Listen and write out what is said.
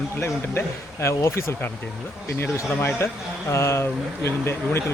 യൂണിറ്റിന്റെ ഓഫീസ് ഉദ്ഘാടനം ചെയ്യുന്നത്. പിന്നീട് വിശദമായിട്ട് ഇതിന്റെ യൂണിറ്റ്.